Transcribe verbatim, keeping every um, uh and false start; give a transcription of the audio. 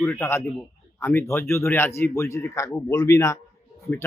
করে টাকা দেবো? আমি ধৈর্য ধরে আছি, বলছি যে কাকু বলবি না, আমি।